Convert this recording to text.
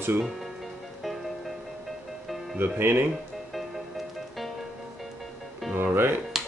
To the painting. All right.